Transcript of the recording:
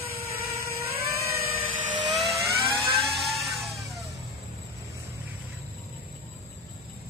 (no speech)